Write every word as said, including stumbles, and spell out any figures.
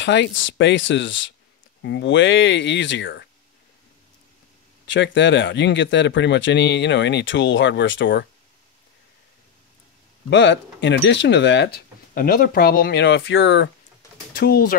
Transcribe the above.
Tight spaces way easier. Check that out. You can get that at pretty much any, you know, any tool hardware store. But in addition to that, another problem, you know, if your tools are